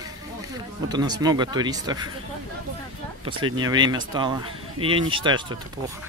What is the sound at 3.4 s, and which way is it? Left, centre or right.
Speech, centre.